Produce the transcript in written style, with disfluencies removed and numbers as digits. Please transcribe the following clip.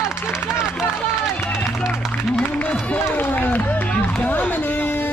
Number 4, Dominic.